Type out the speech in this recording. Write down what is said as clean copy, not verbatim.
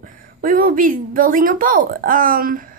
We will be building a boat.